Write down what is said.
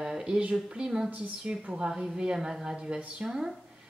Et je plie mon tissu pour arriver à ma graduation.